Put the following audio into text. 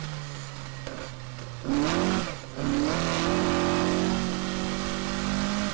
(no speech)